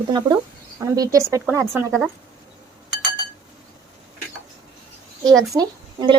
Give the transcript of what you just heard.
ఉడుకుతున్నప్పుడు మనం బీట్ చేసి పెట్టుకున్న ఎగ్స్ ఉన్నాయి కదా, ఈ ఎగ్స్ని ఇందులో.